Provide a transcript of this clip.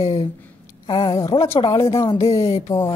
ரோலக்ஸோட ஆளுங்க தான் வந்து இப்போது.